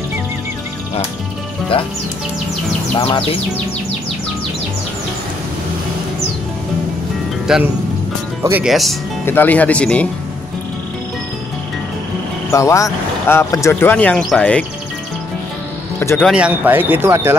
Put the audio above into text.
Nah, udah, kita mati. Dan oke guys, kita lihat di sini bahwa penjodohan yang baik itu adalah